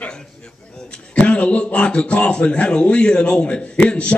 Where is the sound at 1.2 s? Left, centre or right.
Left.